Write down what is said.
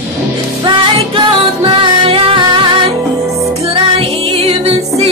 If I close my eyes, could I even see?